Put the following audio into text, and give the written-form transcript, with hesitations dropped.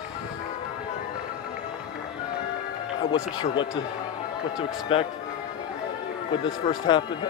I wasn't sure what to expect when this first happened.